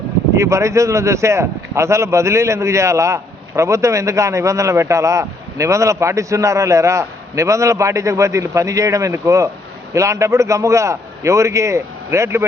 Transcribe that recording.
ఈ పరిస్థితులను చూస్తే అసలు బదిలీలు ఎందుకు చేయాలా? ప్రభుత్వం ఎందుకు ఆ నిబంధనలు పెట్టాలా? నిబంధనలు పాటిస్తున్నారా లేరా? నిబంధనలు పాటించకపోతే వీళ్ళు పని చేయడం ఎందుకు? ఇలాంటప్పుడు గమ్ముగా ఎవరికి రేట్లు.